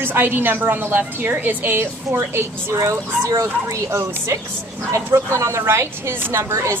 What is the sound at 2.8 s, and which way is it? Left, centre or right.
Speech, right.